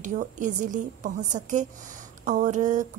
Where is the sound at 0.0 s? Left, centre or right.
Right.